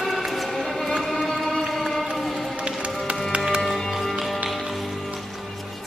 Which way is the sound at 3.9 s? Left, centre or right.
Centre.